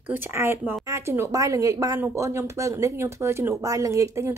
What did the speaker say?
គឺឆ្អែតហ្មងអាចជំនួសបាយល្ងាចបានបងប្អូនខ្ញុំធ្វើនេះខ្ញុំធ្វើជំនួសបាយល្ងាចទៅខ្ញុំ។